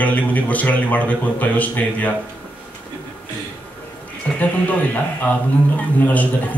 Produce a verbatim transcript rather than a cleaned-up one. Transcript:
ಮುಂದಿನ ವರ್ಷಗಳಲ್ಲಿ ಮಾಡಬೇಕು ಅಂತ ಯೋಚನೆ ಇದೆಯಾ? ಸದ್ಯಕ್ಕಂತೂ ಇಲ್ಲ. ಆ, ಮುಂದಿನ ದಿನಗಳಲ್ಲಿ.